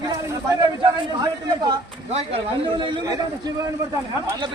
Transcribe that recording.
హిందువుల ఇల్లు మీద.